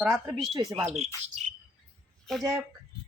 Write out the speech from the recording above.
তো রাত্রে বৃষ্টি হয়েছে ভালোই। তো যাই হোক।